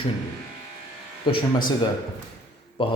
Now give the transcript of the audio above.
Mümkündür. Döşəməsi də.